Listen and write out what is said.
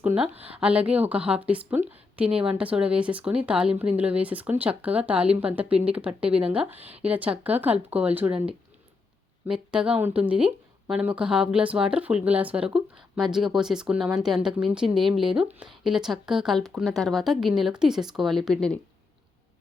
అలాగే ఒక half tea spoon తినే వంట సోడా వేసేసుకొని తాలింపుని ఇందులో వేసేసుకొని చక్కగా తాలింపు అంతా పిండికి పట్టే విధంగా ఇలా చక్కగా కలుపుకోవాలి. చూడండి, మెత్తగా ఉంటుంది ఇది. మనం ఒక half glass water, full glass వరకు మజ్జిగ పోసేసుకున్నాం అంతే, అంతకు మించింది ఏం లేదు. ఇలా చక్కగా కలుపుకున్న తర్వాత గిన్నెలోకి తీసేసుకోవాలి పిండిని.